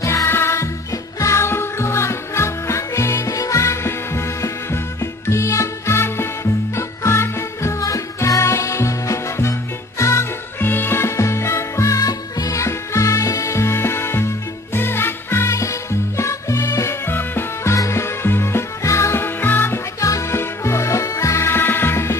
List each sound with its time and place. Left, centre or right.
0.0 s music: left
0.3 s music: left
10.6 s music: left
17.1 s music: left
20.0 s music: left